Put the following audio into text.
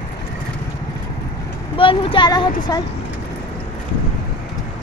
બોલ, હું ચાલે હે કિશાલ?